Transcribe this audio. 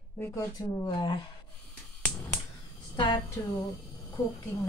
We go to start to cooking.